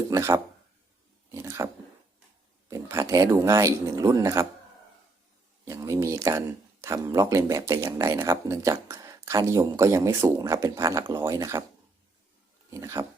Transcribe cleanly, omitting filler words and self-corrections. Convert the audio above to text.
นะครับ นี่นะครับ เป็นพระแท้ดูง่ายอีกหนึ่งรุ่นนะครับ ยังไม่มีการทำลอกเลียนแบบแต่อย่างใดนะครับ เนื่องจากค่านิยมก็ยังไม่สูงนะครับ เป็นพระหลักร้อยนะครับ นี่นะครับ